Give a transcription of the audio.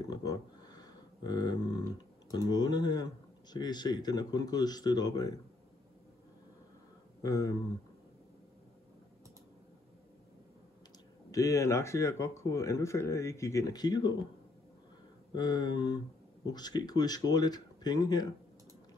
Mig godt. På en måned her, så kan I se, at den er kun gået stødt opad. Det er en aktie, jeg godt kunne anbefale, at I gik ind og kiggede på. Måske kunne I score lidt penge her.